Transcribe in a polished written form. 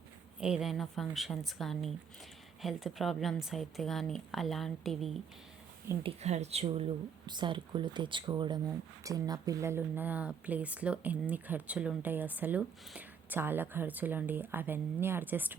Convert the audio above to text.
ఏదైనా ఫంక్షన్స్ కానీ, health problems అయితే కానీ అలాంటివి, ఇంటి ఖర్చులు, సరుకులు తెచ్చుకోవడము, చిన్న పిల్లలు ఉన్న ప్లేస్లో ఎన్ని ఖర్చులు ఉంటాయి అసలు, చాలా ఖర్చులు అండి. అవన్నీ అడ్జస్ట్.